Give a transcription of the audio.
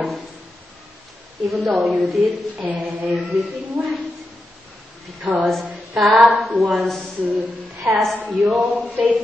Even though you did everything right. Because God wants to test your faith.